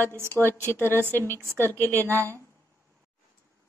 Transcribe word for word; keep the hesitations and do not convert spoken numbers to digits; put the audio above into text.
इसको अच्छी तरह से मिक्स करके लेना है।